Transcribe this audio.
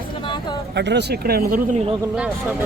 Address ఇక్కడ ఏమైనా దొరుకుతుంది లోకల్లో?